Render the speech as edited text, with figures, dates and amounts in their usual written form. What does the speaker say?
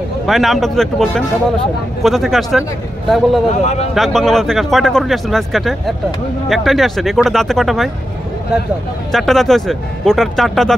ভাই নামটা তো একটু বলতেন। কোথা থেকে আসছেন? ডাক বাংলা বাজার থেকে। কয়টা করে নিয়ে আসছেন ভাই কাটে? একটা নিয়ে আসছেন। এ গোটা দাঁতে কয়টা ভাই? চারটা দাঁত হয়েছে। গোটার চারটা দাঁত।